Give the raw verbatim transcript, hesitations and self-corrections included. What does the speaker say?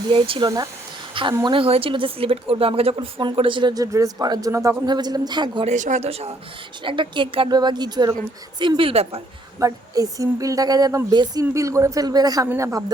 আইডিয়াই ছিল না। হ্যাঁ, মনে হয়েছিল যে সেলিব্রেট করবে। আমাকে যখন ফোন করেছিল যে ড্রেস পরার জন্য, তখন ভেবেছিলাম যে হ্যাঁ, ঘরে এসে হয়তো একটা কেক কাটবে বা কিছু এরকম সিম্পল ব্যাপার। বাট এই সিম্পলটাকে যে একদম বেসিম্পল করে ফেলবে এরা আমি না ভাবতে।